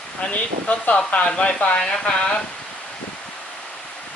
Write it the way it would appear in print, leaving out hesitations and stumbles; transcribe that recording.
อันนี้ทดสอบผ่าน Wi-Fi นะครับ